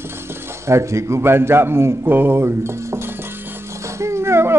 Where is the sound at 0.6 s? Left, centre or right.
Right.